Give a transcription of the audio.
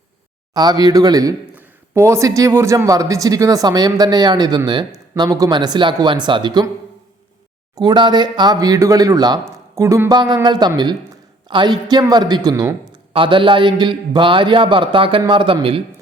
ആ വീടുകളിൽ പോസിറ്റീവ് ഊർജം വർദ്ധിച്ചിരിക്കുന്ന സമയം തന്നെയാണിതെന്ന് നമുക്ക് മനസ്സിലാക്കുവാൻ സാധിക്കും. കൂടാതെ ആ വീടുകളിലുള്ള കുടുംബാംഗങ്ങൾ തമ്മിൽ ഐക്യം വർദ്ധിക്കുന്നു. അതല്ല എങ്കിൽ ഭാര്യ ഭർത്താക്കന്മാർ തമ്മിൽ